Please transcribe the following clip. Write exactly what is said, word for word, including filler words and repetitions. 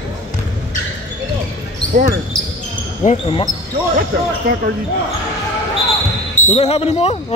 Corner. What am I? What the fuck are you? Do they have any more?